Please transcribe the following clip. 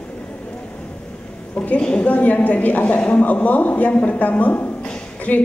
Okey, orang yang jadi alat rahmat Allah yang pertama,